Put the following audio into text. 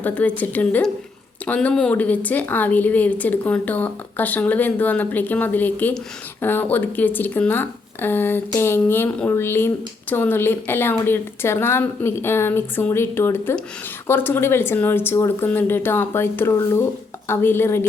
അടുപ്പത്ത് വെച്ചിട്ടുണ്ട്. ഒന്ന് മൂടി വെച്ച് ആവിയിൽ വേവിച്ചെടുക്കും കേട്ടോ. കഷ്ണങ്ങൾ വെന്ത് വന്നപ്പോഴേക്കും അതിലേക്ക് ഒതുക്കി വെച്ചിരിക്കുന്ന തേങ്ങയും ഉള്ളിയും ചുവന്നുള്ളിയും എല്ലാം കൂടി ചേർന്ന് ആ മിക്സും കൂടി ഇട്ട് കൊടുത്ത് കുറച്ചും കൂടി വെളിച്ചെണ്ണ ഒഴിച്ച് കൊടുക്കുന്നുണ്ട് കേട്ടോ. അപ്പോൾ ഇത്രേ ഉള്ളൂ, അവിയൽ റെഡി.